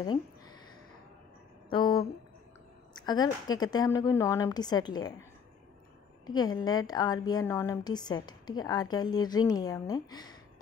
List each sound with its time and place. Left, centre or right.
1.7 s a sound: centre
2.9 s a woman's voice: centre
6.2 s a woman's voice: centre